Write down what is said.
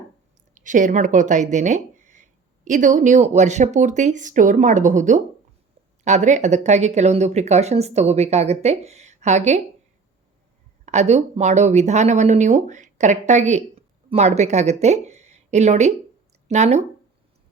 Share ಮಾಡ್ಕೊಳ್ತಾ ಇದ್ದೇನೆ. ಇದು ನೀವು ವರ್ಷ ಪೂರ್ತಿ ಸ್ಟೋರ್ ಮಾಡಬಹುದು, ಆದರೆ ಅದಕ್ಕಾಗಿ ಕೆಲವೊಂದು ಪ್ರಿಕಾಷನ್ಸ್ ತಗೋಬೇಕಾಗತ್ತೆ. ಹಾಗೆ ಅದು ಮಾಡೋ ವಿಧಾನವನ್ನು ನೀವು ಕರೆಕ್ಟಾಗಿ ಮಾಡಬೇಕಾಗತ್ತೆ. ಇಲ್ಲಿ ನೋಡಿ, ನಾನು.